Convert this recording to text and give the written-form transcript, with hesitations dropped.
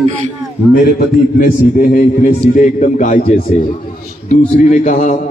मेरे पति इतने सीधे हैं, इतने सीधे, एकदम गाय जैसे। दूसरी ने कहा।